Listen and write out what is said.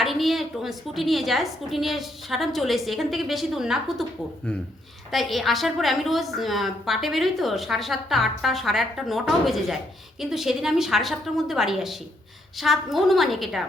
গাড়ি নিয়ে স্কুটি নিয়ে যায়, স্কুটি নিয়ে সাটাম চলে এসেছি, এখান থেকে বেশি দূর না, কুতুবপুর। তাই আসার পরে আমি রোজ পাটে বেরোই তো 7:30, 8টা, 8:30, 9টাও বেজে যায়, কিন্তু সেদিন আমি 7:30টার মধ্যে বাড়ি আসি। 7 অনুমানিক এটা।